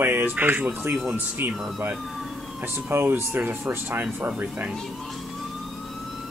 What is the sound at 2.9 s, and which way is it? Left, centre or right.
Speech, right.